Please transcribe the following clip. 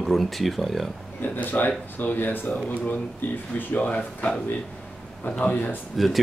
Grown teeth, yeah. Yeah, that's right. So he has overgrown teeth which you all have cut away, but now he has The teeth.